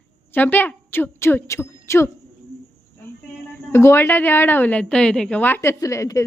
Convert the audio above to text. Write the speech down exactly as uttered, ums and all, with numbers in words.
चंप्या, छू छू छू छू. गोल्डा ते अडवल्या थंय तेका वाटच नाही.